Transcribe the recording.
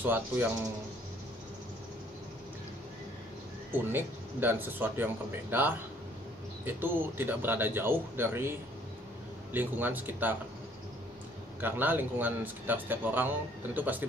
Sesuatu yang unik dan sesuatu yang berbeda itu tidak berada jauh dari lingkungan sekitar. Karena lingkungan sekitar setiap orang tentu pasti.